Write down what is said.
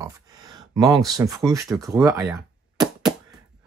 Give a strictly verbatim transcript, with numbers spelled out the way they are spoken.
Morgens zum Frühstück Rühreier.